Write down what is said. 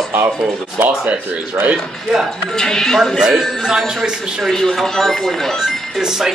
Powerful the boss character is, right? Yeah. Part of the design choice to show you how powerful he was. His psychic.